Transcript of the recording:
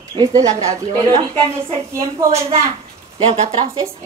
Esta es la gladiola. Pero ahorita no es el tiempo, ¿verdad? ¿De alcatraces?